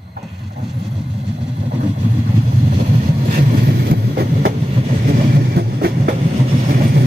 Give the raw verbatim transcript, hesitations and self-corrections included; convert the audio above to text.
(no speech)